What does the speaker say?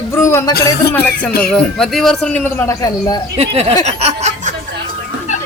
ಇಬ್ರು ಒಂದ ಕಡೆ ಇದ್ರ ಮಾಡಕ್ ಚಂದ ಅದ. ಮತ್ತೆ ಈ ವರ್ಷ ನಿಮ್ಮದು ಮಾಡಕ್ ಆಗಲಿಲ್ಲ.